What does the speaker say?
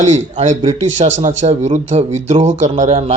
आणि ब्रिटिश शासनाच्या विरुद्ध विद्रोह करणाऱ्या.